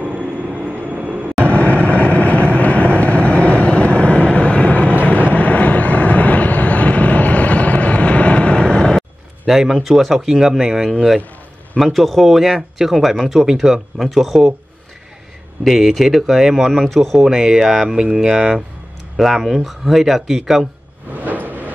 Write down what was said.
Đây, măng chua sau khi ngâm này mọi người. Măng chua khô nhá, chứ không phải măng chua bình thường, măng chua khô. Để chế được cái món măng chua khô này mình làm cũng hơi là kỳ công.